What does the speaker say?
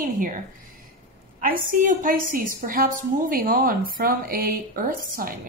Here. I see you, Pisces, perhaps moving on from a earth sign.